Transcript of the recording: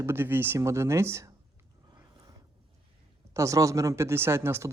Буде 8 одиниць. Та з розміром 50 на 100.